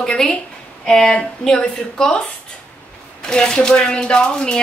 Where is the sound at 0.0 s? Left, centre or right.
Centre.